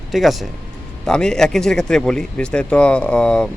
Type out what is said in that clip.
ঠিক আছে। তো আমি 1 ইঞ্চির ক্ষেত্রে বলি বিস্তারিত।